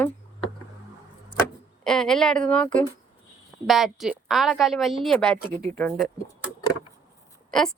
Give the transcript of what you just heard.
എല്ലായിടത്തും നോക്ക്. ബാറ്റ് ആളെക്കാളും വലിയ ബാറ്റ് കിട്ടിയിട്ടുണ്ട്.